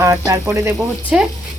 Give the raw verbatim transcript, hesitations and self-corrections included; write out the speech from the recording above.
আর তারপরে দেবো হচ্ছে।